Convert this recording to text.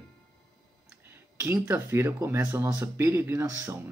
Quinta-feira começa a nossa peregrinação.